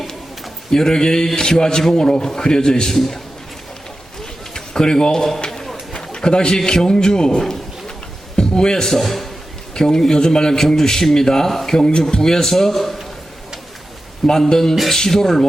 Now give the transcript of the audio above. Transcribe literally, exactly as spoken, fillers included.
여러 개의 기와지붕으로 그려져 있습니다. 그리고 그 당시 경주 부에서 경, 요즘 말하면 경주시입니다. 경주부에서 만든 지도를.